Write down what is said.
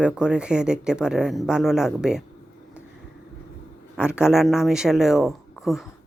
করে খেয়ে দেখতে পারেন, ভালো লাগবে। আর কালার না মিশালেও খুব।